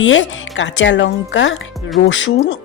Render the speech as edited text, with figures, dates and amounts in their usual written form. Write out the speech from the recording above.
দিয়ে কাঁচা লঙ্কা, রসুন।